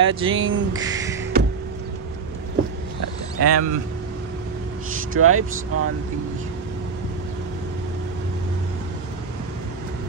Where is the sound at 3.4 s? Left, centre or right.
Right.